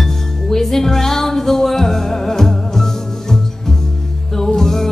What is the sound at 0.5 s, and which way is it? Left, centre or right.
Music, centre.